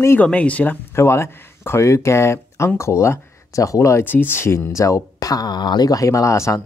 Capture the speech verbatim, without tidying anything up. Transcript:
呢個咩意思咧？佢話咧，佢嘅 uncle 咧就好耐之前就爬呢個喜馬拉雅山。